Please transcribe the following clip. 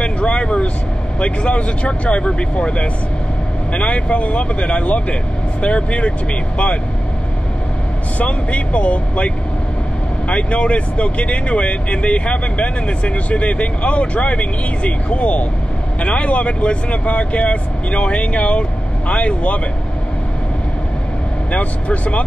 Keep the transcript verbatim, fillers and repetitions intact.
Been drivers, like, 'cause I was a truck driver before this, and I fell in love with it. I loved it. It's therapeutic to me. But some people, like, I noticed they'll get into it and they haven't been in this industry. They think, oh, driving, easy, cool. And I love it. Listen to podcasts, you know, hang out. I love it. Now, for some other